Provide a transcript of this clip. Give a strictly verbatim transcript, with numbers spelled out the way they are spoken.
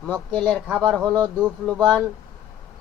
মক্কেলের খাবার হলো ধূপ, লোবান।